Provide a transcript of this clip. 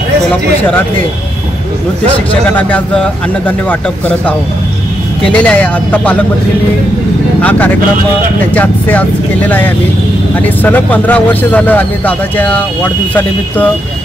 सोलापूर शहरातले नृत्य शिक्षकांना आम्ही आज अन्नधान्य वाटप करत आहोत, केलेले आहे. आत्ता पालकमंत्र्यांनी हा कार्यक्रम त्यांच्या हस्ते आज केलेला आहे आम्ही. आणि सलग 15 वर्ष झालं आम्ही दादाच्या वाढदिवसानिमित्त.